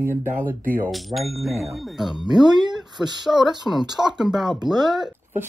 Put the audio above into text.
Million deal right now. A million? For sure. That's what I'm talking about, blood. For